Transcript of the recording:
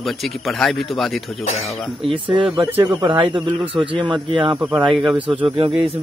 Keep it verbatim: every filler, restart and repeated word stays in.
बच्चे की पढ़ाई भी तो बाधित हो चुका होगा। इससे बच्चे को पढ़ाई तो बिल्कुल सोचिए मत कि यहाँ पर पढ़ाई का भी सोचो, क्योंकि इस।